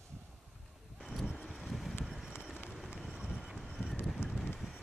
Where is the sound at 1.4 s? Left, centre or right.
Centre.